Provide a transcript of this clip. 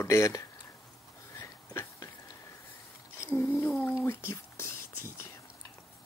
Dead. No, give kisses.